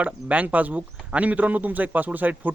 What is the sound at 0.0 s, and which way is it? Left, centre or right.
Speech, right.